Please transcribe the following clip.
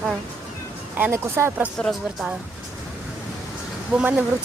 А я не кусаю, просто розвертаю. Бо в мене в руці.